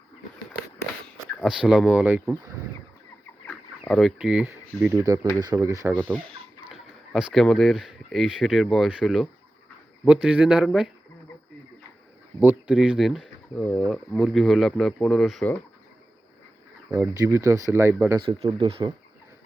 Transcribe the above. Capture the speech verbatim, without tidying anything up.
আসসালামু আলাইকুম, আরও একটি ভিডিওতে আপনাদের সবাইকে স্বাগতম। আজকে আমাদের এই শেডের বয়স হলো বত্রিশ দিন। হারুন ভাই, বত্রিশ দিন। মুরগি হলো আপনার পনেরোশো, আর জীবিত আছে লাইভ বার্ড আছে চোদ্দোশো।